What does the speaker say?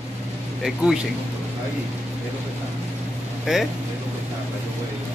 Escuchen. ¿Eh?